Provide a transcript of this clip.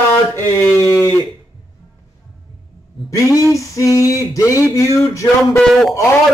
Got a BC debut jumbo auto.